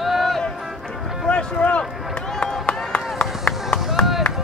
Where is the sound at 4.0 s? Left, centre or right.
Centre.